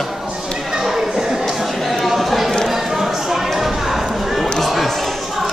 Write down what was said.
What is this?